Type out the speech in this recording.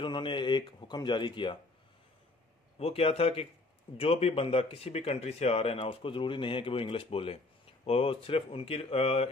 उन्होंने एक हुक्म जारी किया। वो क्या था कि जो भी बंदा किसी भी कंट्री से आ रहा है ना, उसको ज़रूरी नहीं है कि वो इंग्लिश बोले और सिर्फ उनकी।